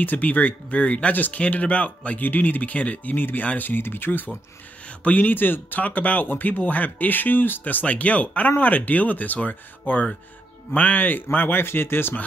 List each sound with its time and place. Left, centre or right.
0.0 s speech: left
1.1 s speech: left
4.8 s speech: left